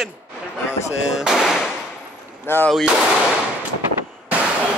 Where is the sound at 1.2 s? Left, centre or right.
Centre.